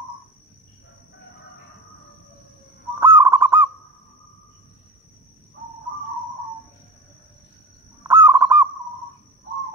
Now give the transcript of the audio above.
(no speech)